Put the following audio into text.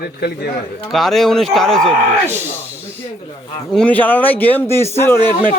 কারে 19 কারে 24, 19 আলাদাই গেম দিচ্ছিল রেড মেট।